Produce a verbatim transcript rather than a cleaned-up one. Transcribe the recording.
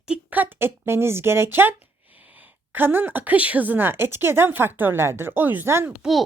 Dikkat etmeniz gereken kanın akış hızına etki eden faktörlerdir. O yüzden bu